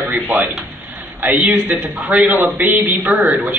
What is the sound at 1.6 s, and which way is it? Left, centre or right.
Speech, right.